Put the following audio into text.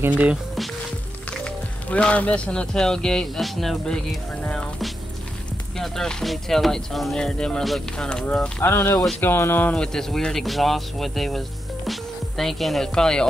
Can do. We are missing a tailgate. That's no biggie for now. Gonna throw some new taillights on there. Them are looking kind of rough. I don't know what's going on with this weird exhaust, what they was thinking. It was probably an